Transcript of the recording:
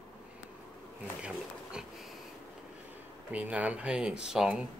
นี่ครับ มีน้ำให้2